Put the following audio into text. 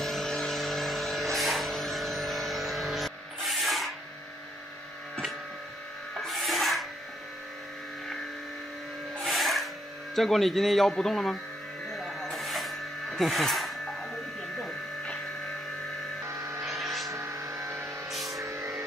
郑国，你今天腰不痛了吗？还有一点动。